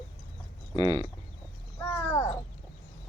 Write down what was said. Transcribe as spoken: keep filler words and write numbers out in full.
ఉమ్.